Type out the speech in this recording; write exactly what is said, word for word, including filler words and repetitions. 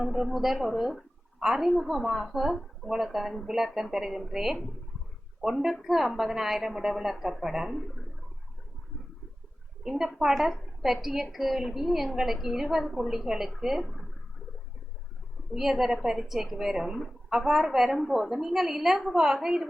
என்று முதல் ஒரு அறிமுகமாக உங்களுக்கு அதன் விளக்கம் தருகின்றேன். ஒன்றுக்கு ஐம்பதனாயிரம் இடவிளக்கப்படம். இந்த படம் பற்றிய கேள்வி எங்களுக்கு இருபது புள்ளிகளுக்கு உயர்தர பரீட்சைக்கு வரும். அவ்வாறு வரும்போது நீங்கள் இலகுவாக.